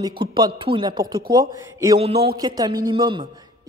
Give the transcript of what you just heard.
N'écoute pas tout et n'importe quoi et on enquête un minimum.